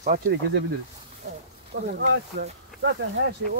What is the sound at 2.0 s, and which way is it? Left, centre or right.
Speech, right.